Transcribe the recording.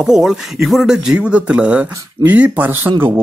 അപ്പോൾ ഇവരുടെ ജീവിതത്തിൽ ഈ പരസംഗവും